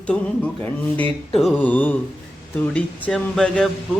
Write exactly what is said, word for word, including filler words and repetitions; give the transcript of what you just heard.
തുമ്പു കണ്ടിട്ടോ തുടിച്ചെമ്പകപ്പൂ.